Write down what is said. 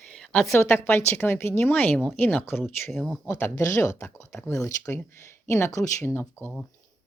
А це отак пальчиками піднімаємо і накручуємо. Отак, держи, отак, отак, вилочкою. І накручую навколо.